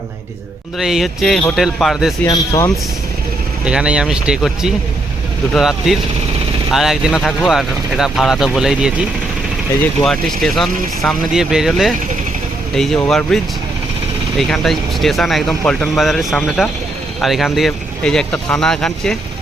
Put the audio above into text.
Night হিসেবে। বন্ধুরা, এই হচ্ছে হোটেল পারদেশিয়ান সন্স, এখানেই আমি স্টে করছি দুটো রাত্রির, আর একদিনও থাকবো। আর এটা ভাড়া তো বলেই দিয়েছি। এই যে গুয়াহাটি স্টেশন সামনে দিয়ে বেরোলে এই যে ওভারব্রিজ, এইখানটায় স্টেশন একদম পল্টন বাজারের সামনেটা। আর এখান দিয়ে এই যে একটা থানা এখানছে।